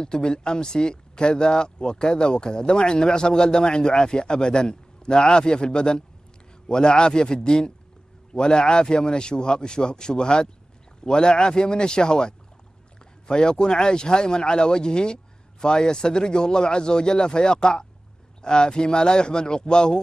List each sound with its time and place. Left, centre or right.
0.0 s speech: left